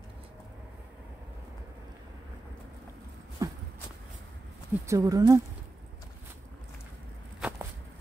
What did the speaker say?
이쪽으로는.